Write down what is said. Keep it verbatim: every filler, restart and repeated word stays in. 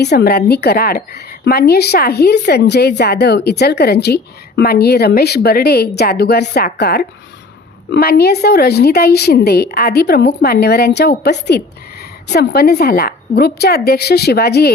सम्राज्ञी कराड, माननीय शाहीर संजय जाधव इचलकरंजी, माननीय रमेश बर्डे जादूगार साकार, माननीय सौ रजनीताई शिंदे आदी प्रमुख मान्यवरांच्या उपस्थित संपन्न झाला. ग्रुपचे अध्यक्ष शिवाजी.